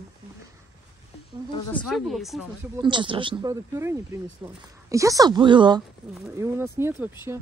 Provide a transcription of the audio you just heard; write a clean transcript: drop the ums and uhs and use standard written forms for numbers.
Все было вкусно, все было классно. Ничего страшного. Я, правда, пюре не принесла. Я забыла. И у нас нет вообще.